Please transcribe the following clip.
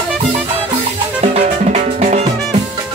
(no speech)